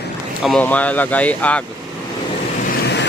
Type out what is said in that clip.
આ મોમાએ લગાવી આગ.